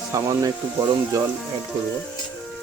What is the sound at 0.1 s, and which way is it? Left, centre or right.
Speech, right.